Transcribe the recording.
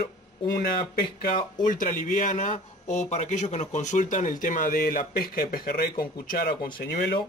Una pesca ultra liviana o para aquellos que nos consultan el tema de la pesca de pejerrey con cuchara o con señuelo.